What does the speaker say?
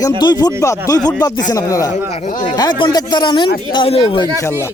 2 foot বাদ, 2 foot বাদ দিচ্ছেন আপনারা। হ্যাঁ, কন্ট্রাক্টর আনেন তাহলে হবে ইনশাল্লাহ।